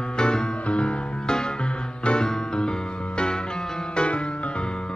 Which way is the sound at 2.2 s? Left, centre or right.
Left.